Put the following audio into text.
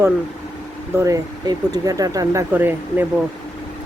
ধরে এই পুটিকাটা ঠান্ডা করে নেব।